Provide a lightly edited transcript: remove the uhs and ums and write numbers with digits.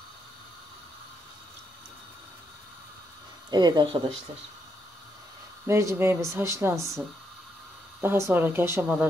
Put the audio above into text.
Evet arkadaşlar. Mercimeğimiz haşlansın. Daha sonraki aşamalar.